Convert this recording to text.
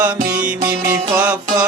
Mi, mi, mi, fa, fa.